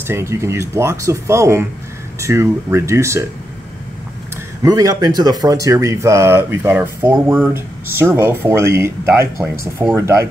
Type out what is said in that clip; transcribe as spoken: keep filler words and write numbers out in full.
Tank, you can use blocks of foam to reduce it. Moving up into the front here, we've, uh, we've got our forward servo for the dive planes. The forward dive